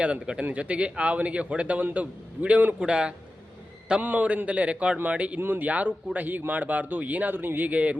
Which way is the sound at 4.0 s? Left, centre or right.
Right.